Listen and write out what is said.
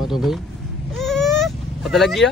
तो गई पता लग गया।